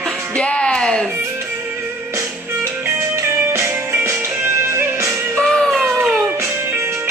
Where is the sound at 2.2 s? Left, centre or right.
Right.